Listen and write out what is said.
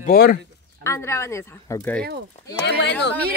Por Andrea Vanessa. Ok. Bueno.